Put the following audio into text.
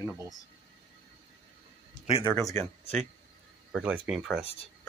Intervals. Look, there it goes again. See? Brake light's being pressed.